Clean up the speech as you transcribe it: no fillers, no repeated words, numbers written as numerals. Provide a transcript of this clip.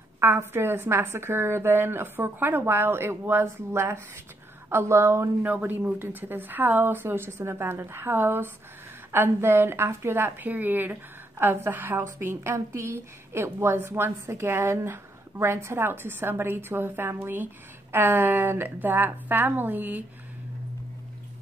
After this massacre, then for quite a while it was left alone. Nobody moved into this house. It was just an abandoned house. And then after that period of the house being empty, it was once again rented out to somebody, to a family, and that family